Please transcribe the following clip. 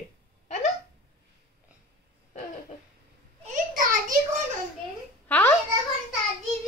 है ना? दादी कौन होंगे? हाँ। दादी।